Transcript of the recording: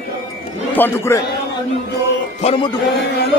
Thɔn Tukure. Thɔn Maduk.